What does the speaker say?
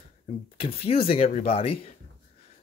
And confusing everybody.